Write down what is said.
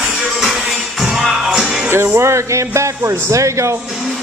Good work, and backwards. There you go.